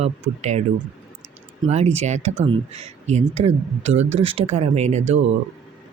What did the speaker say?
పుట్టాడు. వాడి జాతకం ఎంత దురదృష్టకరమైనదో.